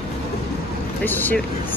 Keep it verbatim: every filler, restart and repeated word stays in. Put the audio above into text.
Fish.